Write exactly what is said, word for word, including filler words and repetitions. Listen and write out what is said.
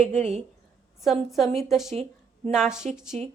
वेगळी चमचमीत अशी नाशिकची.